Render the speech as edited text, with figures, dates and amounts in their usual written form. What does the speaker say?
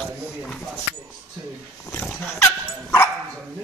Libyan fascists to attack.